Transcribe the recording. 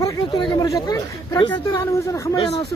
Prokuraturaga murojaat qiling. Prokuraturani o'zini himoyanasi.